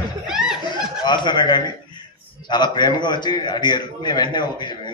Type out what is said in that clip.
వాసన కానీ చాలా ప్రేమగా వచ్చి అడిగారు. నేను వెంటనే ఓకే చెప్పాను.